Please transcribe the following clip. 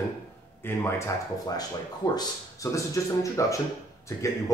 In my tactical flashlight course. So this is just an introduction to get you